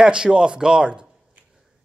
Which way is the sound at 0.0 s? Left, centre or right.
Right.